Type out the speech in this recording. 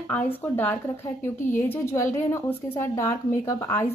Eyes को dark रखा है क्योंकि ये जो ज्वेलरी है ना उसके साथ dark makeup eyes.